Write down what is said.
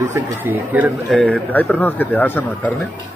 Dicen que si quieren, hay personas que te asan la carne.